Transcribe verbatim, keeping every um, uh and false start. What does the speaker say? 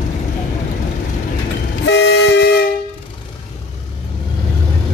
(no speech)